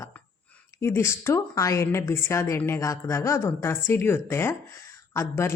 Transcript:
ಇದಿಷ್ಟು ಆ ಎಣ್ಣೆ ಬಿಸಿಯಾದ ಎಣ್ಣೆಗೆ ಹಾಕಿದಾಗ ಅದೊಂಥರ ಸಿಡಿಯುತ್ತೆ. ಅದು ಬರಲಿ.